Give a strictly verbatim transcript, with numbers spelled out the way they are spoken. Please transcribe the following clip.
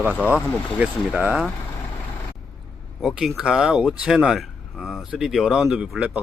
들어가서 한번 보겠습니다. Working car 오 채널 어, 쓰리디 around view 블랙박스.